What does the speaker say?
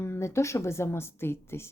Не то, щоби замоститись.